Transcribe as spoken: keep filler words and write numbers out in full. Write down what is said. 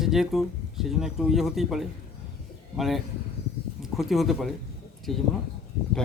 যেহেতু সেই জন্য একটু ইয়ে হতেই পারে, মানে ক্ষতি হতে পারে, সেই জন্য।